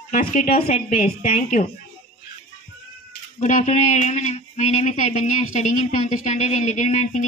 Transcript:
Mosquitoes at base. Thank you. Good afternoon, everyone. My name is Albania, studying in 7th standard in Little Man.